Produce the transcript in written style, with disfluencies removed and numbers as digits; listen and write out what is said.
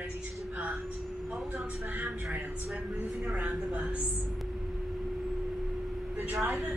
Ready to depart. Hold on to the handrails when moving around the bus. The driver.